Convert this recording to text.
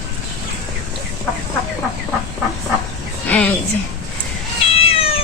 এই যে।